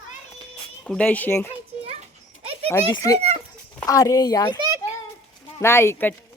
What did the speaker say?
कुठे आहे शेंग? हा, दिसली. अरे यार, नाही कट.